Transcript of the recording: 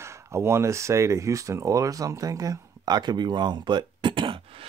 I want to say the Houston Oilers, I'm thinking. I could be wrong, but.